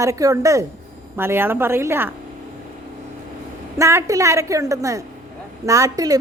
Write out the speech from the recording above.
ആരൊക്കെ ഉണ്ട്? മലയാളം പറയില്ല. നാട്ടിൽ ആരൊക്കെ ഉണ്ടെന്ന്? നാട്ടിൽ.